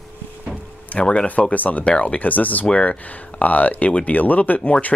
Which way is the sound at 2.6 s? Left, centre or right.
Left.